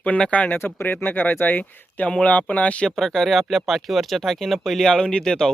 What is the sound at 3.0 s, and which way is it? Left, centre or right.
Speech, centre.